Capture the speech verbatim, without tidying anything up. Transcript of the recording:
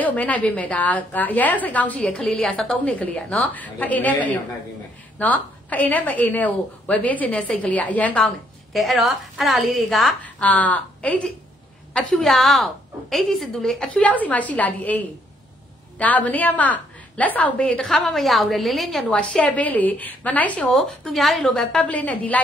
ကိုမဲနိုင်ပေးမယ်။ဒါကအရန်စိတ်ကောင်းရှိရကလေးလေးကဆယ့်သုံးနှစ်ကလေးကနော်။ဖအိမ်နဲ့မအိမ် နိုင်ပေးမယ် နော်။ဖအိမ်နဲ့မအိမ်နဲ့ကိုဝယ်ပေးခြင်းတဲ့စိတ်ကလေးကအရန်ကောင်းတယ်။ကဲအဲ့တော့အဲ့ဒါလေးတွေကအာရှစ်အဖြူရောင်ရှစ်စတူလေးအဖြူရောင်စီမှာရှိလားဒီအိမ်ဒါမနေ့ကမှလက်ဆောင်ပေးတခါမှမရဘူးလေ။လင်းလင်းမြတ်တို့က share ပေးလေမနိုင်ရှင်ကိုသူများတွေလိုပဲ public နဲ့ဒီ live။